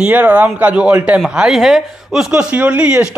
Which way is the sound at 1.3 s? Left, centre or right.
Centre.